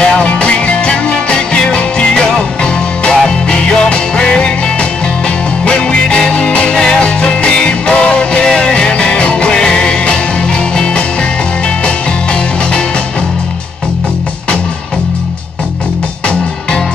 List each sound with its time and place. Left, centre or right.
0.0 s music: centre
5.7 s music: centre